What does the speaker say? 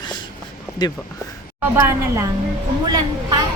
Di ba? Baba na lang. Umulan pa.